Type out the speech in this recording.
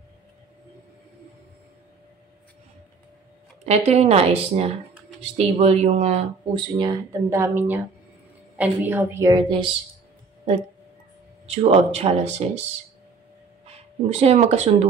Ito yung nais niya. Stable yung puso niya, damdamin niya. And we have here this, the Two of Chalices. Gusto niya magkasundo.